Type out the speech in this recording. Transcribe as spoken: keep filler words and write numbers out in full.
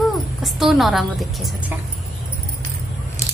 कस्तो नराम्रो देखिएछ छ्या।